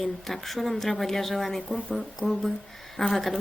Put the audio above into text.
Так, що нам треба для зеленої колби? Ага.